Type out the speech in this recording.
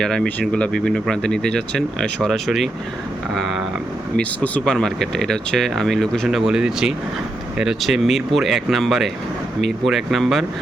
যারা মেশিনগুলো বিভিন্ন প্রান্তে নিতে যাচ্ছেন, সরাসরি মিসকো সুপার মার্কেট, এটা হচ্ছে, আমি লোকেশনটা বলে দিচ্ছি, এটা হচ্ছে মিরপুর 1 নাম্বারে, মিরপুর 1 নাম্বার।